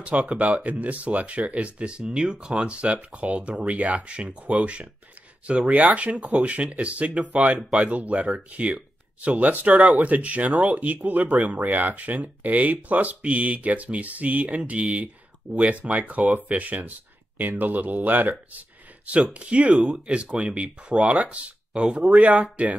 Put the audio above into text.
Talk about in this lecture is this new concept called the reaction quotient. So the reaction quotient is signified by the letter Q. So let's start out with a general equilibrium reaction. A plus B gets me C and D with my coefficients in the little letters. So Q is going to be products over reactants.